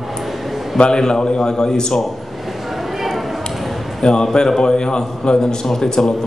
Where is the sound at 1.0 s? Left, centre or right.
Centre.